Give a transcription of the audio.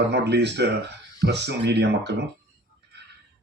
Not least ப்ரெஸ்ஸும் media மக்களும்.